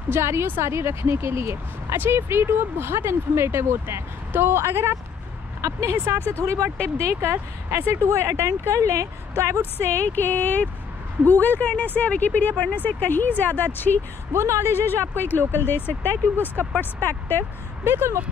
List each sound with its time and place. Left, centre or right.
0.1 s speech: right
5.6 s speech: right
5.9 s speech: right
6.4 s speech: right
9.6 s speech: left
14.3 s speech: right
14.7 s speech: left
17.8 s speech: right